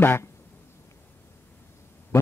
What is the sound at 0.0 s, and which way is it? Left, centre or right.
Speech, left.